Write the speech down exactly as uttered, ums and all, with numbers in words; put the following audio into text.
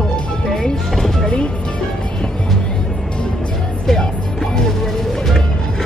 Okay, ready? Stay off. I'm ready to order.